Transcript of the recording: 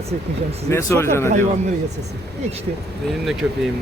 Etmeyeceğim size. Ne soracaksın Sokak acaba? hayvanları yasası geçti. Benim de köpeğim.